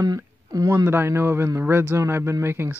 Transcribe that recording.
One that I know of in the red zone I've been making.